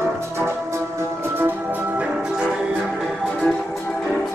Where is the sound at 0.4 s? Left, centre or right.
Right.